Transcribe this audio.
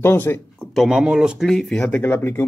Entonces, tomamos los clips, fíjate que le apliqué un